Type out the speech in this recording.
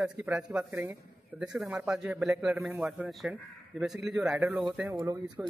इसकी प्राइस की बात करेंगे तो देख सकते हैं हमारे पास जो है ब्लैक कलर में है mobile phone stand. ये बेसिकली जो राइडर लोग होते हैं वो लोग इसको।